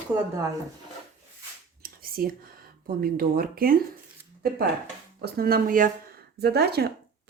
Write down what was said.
Вкладаю всі помідорки. Тепер основна моя задача.